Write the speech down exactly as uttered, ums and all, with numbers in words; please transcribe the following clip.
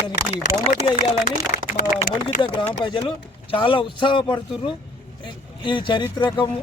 దానికి బహుమతిగా ఇవ్వాలని మా మొలిగిద్ద గ్రామ ప్రజలు చాలా ఉత్సాహపడుతుర్రు. ఇది చారిత్రకం.